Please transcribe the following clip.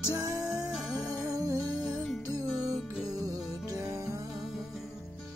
Time and do a good job.